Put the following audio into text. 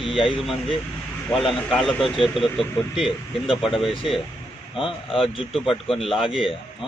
ఈ 5 మంది వాళ్ళని కాళ్ళతో చేతులతో కొట్టి కింద పడవేసి జుట్టు పట్టుకొని లాగి.